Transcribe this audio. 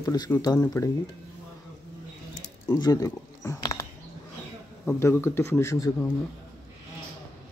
पर इसकी उतारनी पड़ेगी। ये देखो, अब देखो कितनी फिनिशिंग से काम है।